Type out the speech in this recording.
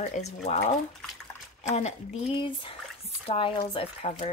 As well. And these styles of cover.